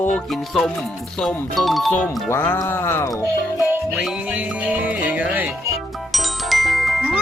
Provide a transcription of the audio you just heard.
กินส้มส้มส้มส้มว้าว นี่ไง